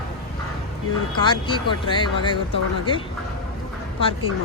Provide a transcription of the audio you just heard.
ಇವರು car key ಕೊಟ್ಟರೆ ಇವಾಗ ಇವ್ರು ತೊಗೊಂಡೋಗಿ ಪಾರ್ಕಿಂಗ್.